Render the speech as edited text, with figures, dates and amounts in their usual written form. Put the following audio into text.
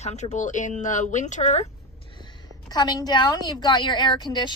Comfortable in the winter. Coming down, you've got your air conditioning.